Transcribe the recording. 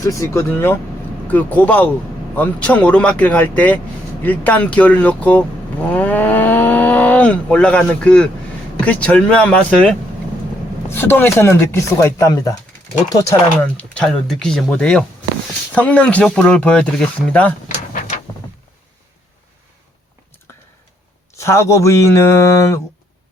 쓸 수 있거든요. 그 고바우 엄청 오르막길 갈 때 1단 기어를 넣고 웅 올라가는 그 절묘한 맛을 수동에서는 느낄 수가 있답니다. 오토 차량은 잘 느끼지 못해요. 성능 기록부를 보여드리겠습니다. 사고 부위는